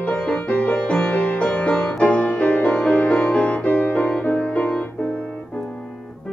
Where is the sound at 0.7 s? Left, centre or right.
Centre.